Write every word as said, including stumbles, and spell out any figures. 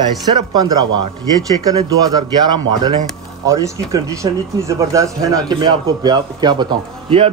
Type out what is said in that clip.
सिर्फ पंद्रह वाट। ये चेक करें, दो हज़ार ग्यारह मॉडल है और इसकी कंडीशन इतनी ज़बरदस्त है ना कि मैं आपको क्या बताऊं। ये।